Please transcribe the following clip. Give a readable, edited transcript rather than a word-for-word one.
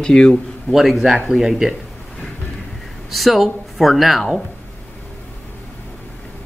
To you what exactly I did. So for now,